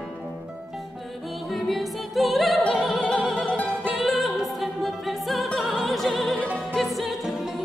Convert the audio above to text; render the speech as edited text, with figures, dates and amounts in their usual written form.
Les bohémiens à tous les bras, et leur m'a fait sa rage, et cette.